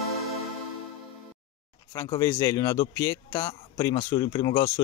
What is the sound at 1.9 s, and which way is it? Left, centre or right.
A man's voice, centre.